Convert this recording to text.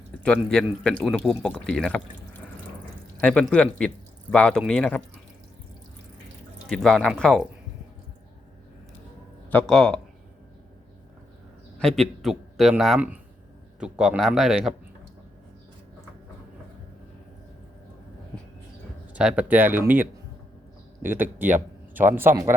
จนเย็นเป็นอุณหภูมิปกตินะครับ ให้เพื่อนๆปิดวาล์วตรงนี้นะครับ ปิดวาล์วน้ำเข้า แล้วก็ ให้ปิดจุกเติมน้ำ จุกกรอกน้ำได้เลยครับ ใช้ประแจหรือมีด หรือตะเกียบช้อนส้อมก็ได้